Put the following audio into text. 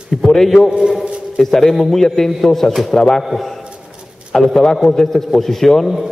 Y por ello estaremos muy atentos a sus trabajos, a los trabajos de esta exposición.